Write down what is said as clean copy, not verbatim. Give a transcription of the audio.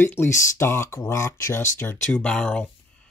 Completely stock Rochester 2-barrel.